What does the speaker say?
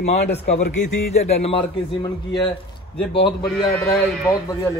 माँ डिस्कवर की थी, ये डेनमार्क की सीमन की है। ये बहुत बढ़िया अडर है, बहुत बढ़िया।